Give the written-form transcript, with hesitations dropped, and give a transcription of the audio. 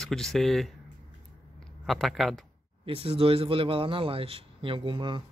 Risco de ser atacado. Esses dois eu vou levar lá na laje, em alguma.